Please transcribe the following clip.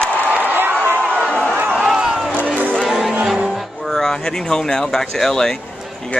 We're heading home now, back to LA. You guys.